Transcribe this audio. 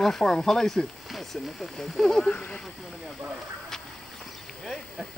Uma forma, fala aí, Ciro. Você nunca foi pra lá.